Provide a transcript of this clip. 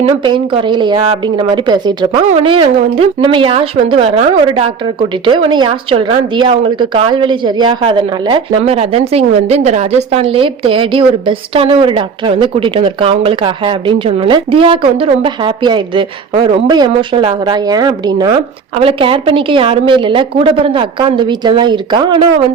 இன்னும் பெயின் குறையலையா அப்படிங்கிற மாதிரி பேசிட்டு இருப்பான். உடனே அங்க வந்து நம்ம யாஷ் வந்து வர்றான் ஒரு டாக்டரை கூட்டிட்டு. உடனே யாஷ் சொல்றான், தியா அவங்களுக்கு கால் வலி சரியாகாதனால நம்ம ரதன் சிங் வந்து இந்த ராஜஸ்தான்லயே தேடி ஒரு பெஸ்டான ஒரு டாக்டரை வந்து கூட்டிட்டு வந்திருக்கான் அவங்களுக்காக அப்படின்னு சொன்னோன்னே தியாக்கு வந்து ரொம்ப ஹாப்பி ஆயிடுது. அவன் ரொம்ப எமோஷனல் ஆகுறா. ஏன் அப்படின்னா அவளை கேர் பண்ணிக்க யாருமே இல்லைல்ல, கூட பிறந்த அக்கா அந்த வீட்டுலதான் இருக்கா. ஆனா அவ வந்து